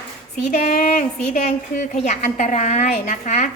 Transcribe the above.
สีแดง สีแดงคือขยะอันตรายนะคะ